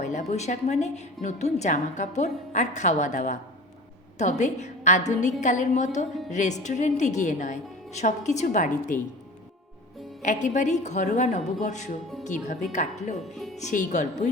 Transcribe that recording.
পয়লা বৈশাখ মানে নতুন জামা কাপড় আর খাওয়া দাওয়া। তবে আধুনিক কালের মতো রেস্টুরেন্টে গিয়ে নয়, সব কিছু বাড়িতেই। একেবারেই ঘরোয়া নববর্ষ কিভাবে কাটলো সেই গল্পই।